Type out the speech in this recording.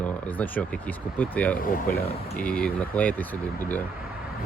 Значок якийсь купити Опеля і наклеїти сюди буде.